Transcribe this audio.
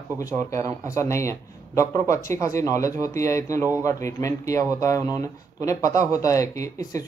आपको कुछ और कह रहा हूँ, ऐसा नहीं है। डॉक्टर को अच्छी खासी नॉलेज होती है, इतने लोगों का ट्रीटमेंट किया होता है उन्होंने, तो उन्हें पता होता है कि इस।